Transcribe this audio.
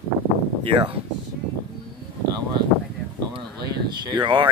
Yeah. I want to lay in the shade. You're